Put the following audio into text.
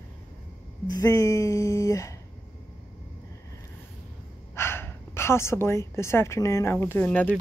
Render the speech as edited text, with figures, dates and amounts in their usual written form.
Possibly this afternoon I will do another